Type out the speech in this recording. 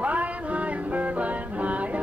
Flying high in birdland, high.